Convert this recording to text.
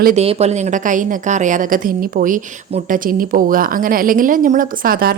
നിങ്ങൾ ഇതേപോലെ നിങ്ങളുടെ കയ്യിൽ നിന്നൊക്കെ അറിയാതൊക്കെ തെന്നിപ്പോയി മുട്ട ചിന്നി പോവുക, അങ്ങനെ അല്ലെങ്കിൽ നമ്മൾ സാധാരണ.